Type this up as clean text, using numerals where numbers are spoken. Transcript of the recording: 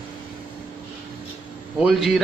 Whole jeera.